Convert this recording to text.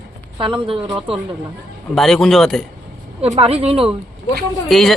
তার নাম রতন দেবনাথ। বাড়ি কোন জায়গাতে? এ বাড়ি দুই নই। এই।